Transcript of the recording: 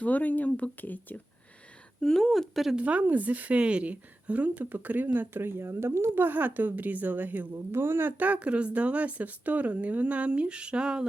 Створенням букетів. Ну, от перед вами Зефері, ґрунтопокривна троянда. Ну, багато обрізала гілок, бо вона так роздалася в сторони, вона мішала.